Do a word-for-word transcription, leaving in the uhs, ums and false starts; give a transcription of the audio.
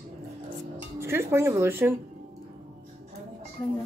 Is Chris playing Evolution?